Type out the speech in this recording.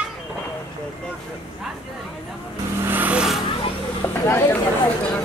Okay, thank you.